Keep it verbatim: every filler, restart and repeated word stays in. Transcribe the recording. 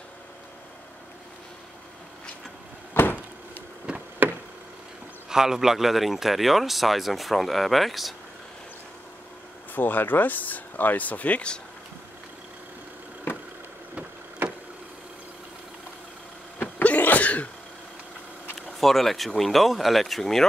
Half black leather interior, sides and front airbags, full headrests, ISOFIX. Four electric window, electric mirror.